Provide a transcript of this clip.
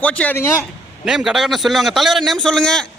கோச்சிக்காதீங்க, நேம் கடகடன்னு சொல்லுவாங்க. தலைவரை நேம் சொல்லுங்கள்.